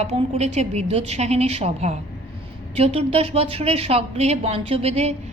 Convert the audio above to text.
স্থাপন করেছে বিদ্যুৎ সভা। চতুর্দশ বৎসরের স্বগৃহে মঞ্চ বেঁধে।